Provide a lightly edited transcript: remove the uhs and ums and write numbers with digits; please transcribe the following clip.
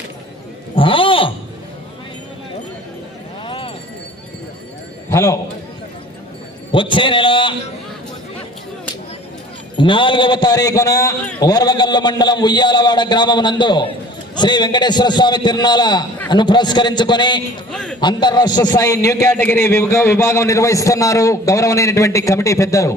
Hello, వచ్చే నెల 4వ తారీఖున ఓర్వకల్లు మండలం ఉయ్యాలవాడ గ్రామం నందు శ్రీ వెంకటేశ్వర స్వామి తిరునాళ్లను పురస్కరించుకొని అంతర్రాష్ట్ర స్థాయి న్యూ కేటగిరీ విభాగం నిర్వహిస్తున్నారు గౌరవనీయమైనటువంటి కమిటీ పెద్దలు.